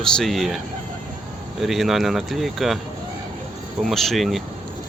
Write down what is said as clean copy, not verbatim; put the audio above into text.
Все є. Оригінальна наклейка по машині.